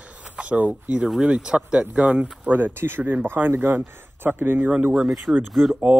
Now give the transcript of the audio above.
So either really tuck that gun or that t-shirt in behind the gun, tuck it in your underwear, make sure it's good all.